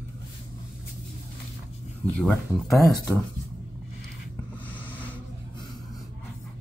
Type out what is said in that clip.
You rapping faster.